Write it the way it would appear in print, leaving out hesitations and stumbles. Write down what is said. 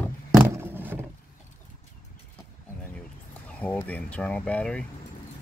And then you hold the internal battery.